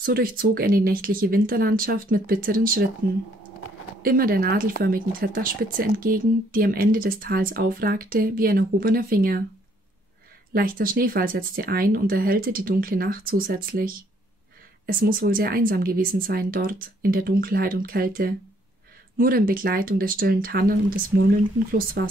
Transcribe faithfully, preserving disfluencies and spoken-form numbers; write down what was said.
So durchzog er die nächtliche Winterlandschaft mit bitteren Schritten. Immer der nadelförmigen Trettachspitze entgegen, die am Ende des Tals aufragte wie ein erhobener Finger. Leichter Schneefall setzte ein und erhellte die dunkle Nacht zusätzlich. Es muss wohl sehr einsam gewesen sein dort in der Dunkelheit und Kälte. Nur in Begleitung der stillen Tannen und des murmelnden Flusswassers.